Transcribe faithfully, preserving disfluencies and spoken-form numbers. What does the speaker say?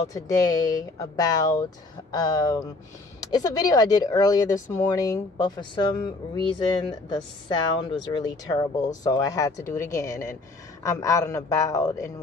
Today about, um, it's a video I did earlier this morning, but for some reason the sound was really terrible, so I had to do it again. And I'm out and about and